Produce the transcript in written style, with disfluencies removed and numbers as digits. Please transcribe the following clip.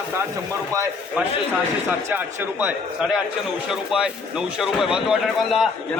60, 100 रुपये, 500, 600, 700, 800 रुपये, 850, 900 रुपये, 900 रुपये. बाजू वाटणे कोणला?